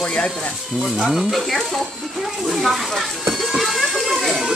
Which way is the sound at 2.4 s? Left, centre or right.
Centre.